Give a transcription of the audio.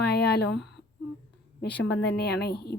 ആയാലും വിഷമം തന്നെയാണ്.